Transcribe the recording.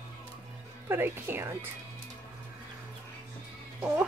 But I can't. Oh.